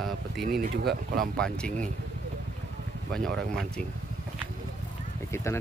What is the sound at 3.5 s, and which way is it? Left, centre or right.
Speech, centre.